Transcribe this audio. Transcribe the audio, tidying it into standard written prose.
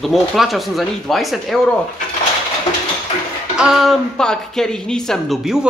Domov, plačal sem za njih 20 evrov, ampak ker jih nisem dobil v